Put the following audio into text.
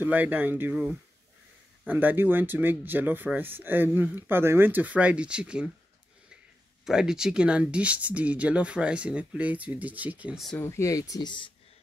To lie down in the room, and Daddy went to make jollof rice. Pardon, he went to fry the chicken. Fry the chicken and dished the jollof rice in a plate with the chicken. So here it is.